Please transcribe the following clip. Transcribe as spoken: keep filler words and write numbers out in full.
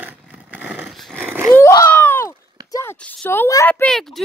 Whoa! That's so epic, dude.